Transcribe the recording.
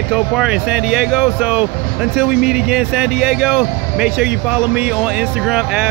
Petco Park in San Diego. So until we meet again in San Diego, make sure you follow me on Instagram.